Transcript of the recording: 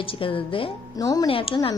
வச்சுக்கிறது. நோம்பு நேரத்தில் நான்.